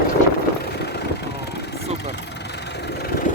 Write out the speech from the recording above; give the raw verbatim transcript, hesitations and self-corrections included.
О, супер.